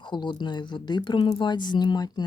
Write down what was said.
Холодної води промивати, знімати.